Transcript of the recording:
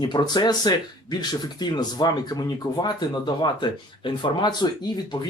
Процеси, більш ефективно з вами комунікувати, надавати інформацію і відповідно.